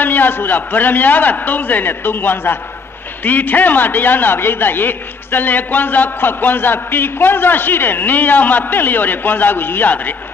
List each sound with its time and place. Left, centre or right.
0.0 s a man's voice: left